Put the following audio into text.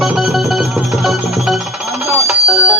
அந்த.